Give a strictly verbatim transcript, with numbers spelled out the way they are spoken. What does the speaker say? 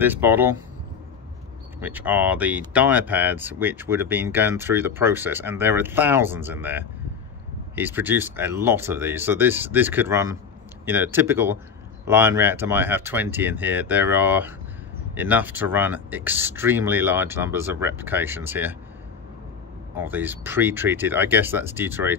This bottle, which are the diapads, which would have been going through the process, and there are thousands in there. He's produced a lot of these. So this, this could run, you know, typical Lion reactor might have twenty in here. There are enough to run extremely large numbers of replications here of these pre-treated. I guess that's deuterated.